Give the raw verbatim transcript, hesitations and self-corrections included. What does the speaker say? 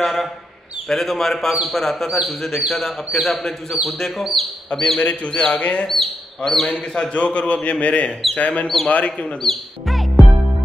आ रहा। पहले तो हमारे पास ऊपर आता था, चूज़े देखता था, अब कहता है अपने चूज़े खुद देखो। अब ये मेरे चूज़े आ गए हैं और मैं इनके साथ जो करूँ अब ये मेरे हैं, चाहे मैं इनको मार ही क्यों ना दूँ।